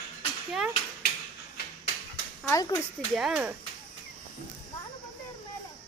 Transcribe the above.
ಹಾಲು ಕುಡಿಸ್ತಿದ್ಯಾ?